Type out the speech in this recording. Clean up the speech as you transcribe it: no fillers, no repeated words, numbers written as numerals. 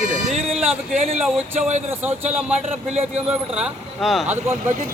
ನೀರಿಲ್ಲ, ಅದಕ್ಕೆ ಏನಿಲ್ಲ. ಉಚ್ಚ ಒಯ್ದ್ರೆ ಶೌಚಾಲಯ ಮಾಡ್ರೆ ಬಿಲ್ ಎತ್ಕೊಂಡು ಹೋಗ್ಬಿಟ್ರ. ಅದಕ್ಕೊಂದು ಬಕೆಟ್.